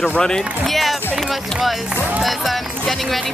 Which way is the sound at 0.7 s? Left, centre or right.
Centre.